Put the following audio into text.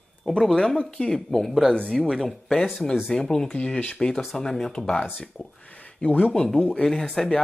O problema é que, bom, o Brasil ele é um péssimo exemplo no que diz respeito a saneamento básico. E o Rio Guandu ele recebe